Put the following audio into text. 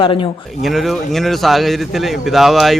പറഞ്ഞു. ഇങ്ങനൊരു സാഹചര്യത്തിൽ പിതാവായി.